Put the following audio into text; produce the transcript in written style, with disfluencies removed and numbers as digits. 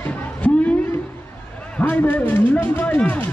Chú ý hai đội lâm vây.